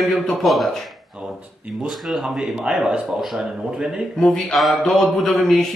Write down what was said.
To podać. So, und im Muskel haben wir eben Eiweißbausteine notwendig. Mówi, a do odbudowy mięśni.